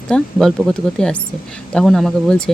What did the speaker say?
গল্প করতে করতে আসছে। তখন আমাকে বলছে।